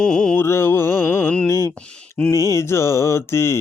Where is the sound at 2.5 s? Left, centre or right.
Left.